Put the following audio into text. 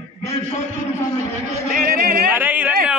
गेंद शॉट की दिशा में। अरे।